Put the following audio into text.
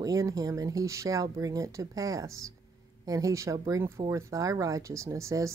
In him, and he shall bring it to pass. And he shall bring forth thy righteousness as